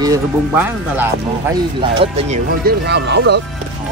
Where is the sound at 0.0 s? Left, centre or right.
Centre; by 3.3 s right.